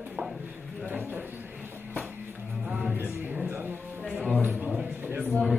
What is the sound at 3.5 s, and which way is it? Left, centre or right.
Music, right.